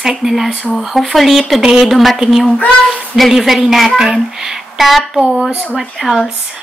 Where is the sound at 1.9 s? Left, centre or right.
Centre.